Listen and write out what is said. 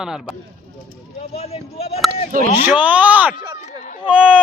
Shot.